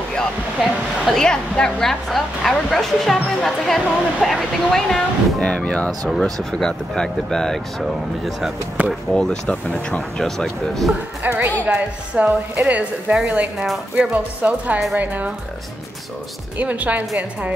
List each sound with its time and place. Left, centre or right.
1.0 s speech: centre
5.9 s speech: centre
9.1 s speech: centre
11.2 s a woman's voice: right
16.5 s a woman's voice: centre